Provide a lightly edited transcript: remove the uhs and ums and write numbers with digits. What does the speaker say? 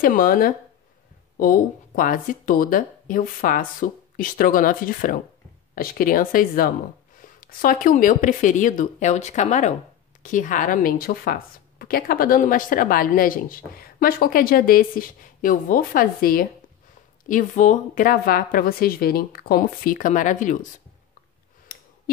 Semana, ou quase toda, eu faço estrogonofe de frango. As crianças amam. Só que o meu preferido é o de camarão, que raramente eu faço, porque acaba dando mais trabalho, né, gente? Mas qualquer dia desses eu vou fazer e vou gravar para vocês verem como fica maravilhoso.